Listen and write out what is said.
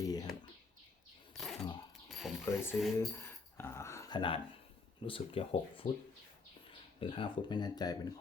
ครับ ผมเคยซื้อ ขนาดรู้สึกจะ6ฟุต หรือ 5 ฟุตไม่แน่ใจเป็น